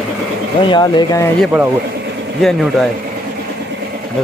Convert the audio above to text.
नहीं यार लेके आए हैं, ये पड़ा हुआ है, ये न्यू टायर।